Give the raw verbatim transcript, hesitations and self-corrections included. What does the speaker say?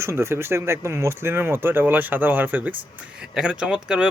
সুন্দর ফেব্রিক্সটা কিন্তু একদম মসলিনের মতো, এটা বলা হয় সাদাবাহার ফেব্রিক্স। এখানে চমৎকারভাবে।